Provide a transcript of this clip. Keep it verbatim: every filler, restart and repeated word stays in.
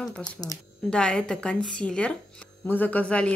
Посмотрим. Да, это консилер. Мы заказали.